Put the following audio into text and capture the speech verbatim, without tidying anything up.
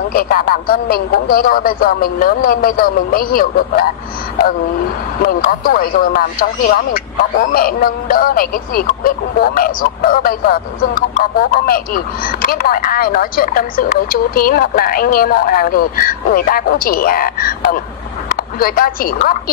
Kể cả bản thân mình cũng thế thôi, bây giờ mình lớn lên bây giờ mình mới hiểu được là ừ, mình có tuổi rồi mà trong khi đó mình có bố mẹ nâng đỡ này, cái gì không biết cũng bố mẹ giúp đỡ, bây giờ tự dưng không có bố có mẹ thì biết gọi ai nói chuyện tâm sự với chú thím hoặc là anh em họ hàng thì người ta cũng chỉ người ta chỉ góp.